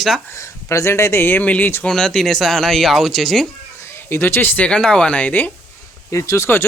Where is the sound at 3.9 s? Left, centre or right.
Left.